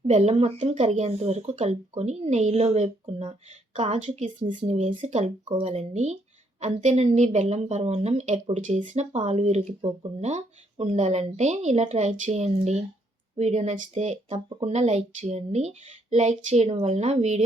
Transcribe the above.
బెల్లం మొత్తం కరిగేంత వరకు కలుపుకొని నెయ్యిలో వేపుకున్న కాజు కిస్మిస్ని వేసి కలుపుకోవాలండి. అంతేనండి, బెల్లం పరమాన్నం ఎప్పుడు చేసినా పాలు విరిగిపోకుండా ఉండాలంటే ఇలా ట్రై చేయండి. వీడియో నచ్చితే తప్పకుండా లైక్ చేయండి. లైక్ చేయడం వలన వీడియో.